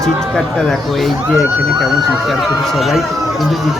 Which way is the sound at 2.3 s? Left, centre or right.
Centre.